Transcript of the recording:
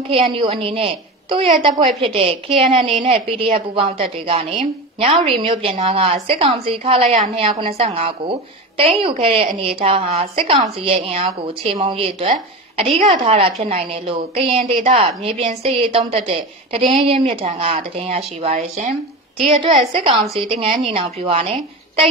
KNU အနေနဲ့ သူ့ရဲ့တပ်ဖွဲ့ဖြစ်တဲ့ KNLA နဲ့ PDF ပူးပေါင်းတပ်တွေကနေ မြဝတီမြို့ပြင်နာက စစ်ကောင်စီခလရ275ကို တင်းယူခဲ့တဲ့အနေအထားဟာ စစ်ကောင်စီရဲ့အင်အားကိုခြေမုံရေးအတွက် အဓိကထားတာဖြစ်နိုင်တယ်လို့ ကရင်ဒေသမြေပြင်စစ်ရေးသုံးသပ်တဲ့တည်င်းရင်းမြစ်ထံက သတင်းရရှိပါရရှင်။ ဒီအတွက် စစ်ကောင်စီတငန်းညီနောင်ပြူဟာနဲ့ တပ်